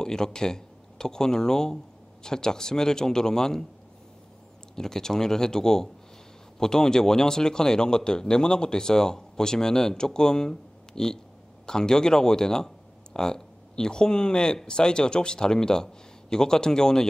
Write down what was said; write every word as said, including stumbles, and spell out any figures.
이렇게 토코놀로 살짝 스며들 정도로만 이렇게 정리를 해두고, 보통 이제 원형 slicker나 이런 것들 네모난 것도 있어요. 보시면은 조금 이 간격이라고 해야 되나? 아, 이 홈의 사이즈가 조금씩 다릅니다. 이것 같은 경우는.